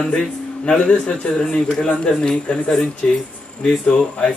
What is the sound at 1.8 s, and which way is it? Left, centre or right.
A man's voice, left.